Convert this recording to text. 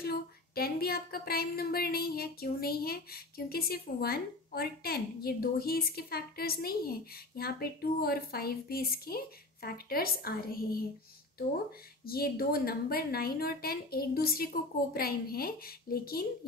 लो, 10 भी आपका prime number नहीं है। क्यों नहीं है? क्योंकि सिर्फ 1 और 10 ये दो ही इसके फैक्टर्स नहीं हैं, यहाँ पे 2 और 5 भी इसके फैक्टर्स आ रहे हैं। तो ये दो नंबर 9 और 10 एक दूसरे को प्राइम है, लेकिन।